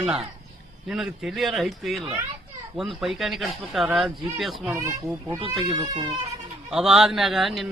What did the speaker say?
ಅಣ್ಣ, ನಿನಗೆ ತಿಳಿಯರ ಐತಿ ಇಲ್ಲ? ಒಂದು ಪೈಖಾನೆ ಕಟ್ಸ್ಬೇಕಾರ GPS ಮಾಡಬೇಕು, ಫೋಟೋ ತೆಗಿಬೇಕು. ಅದಾದ್ಮ್ಯಾಗ ನಿನ್ನ.